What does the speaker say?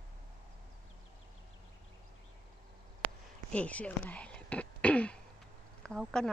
Ei se ole lähellä. Kaukana.